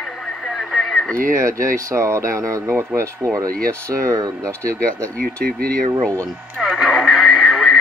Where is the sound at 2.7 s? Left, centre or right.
Right.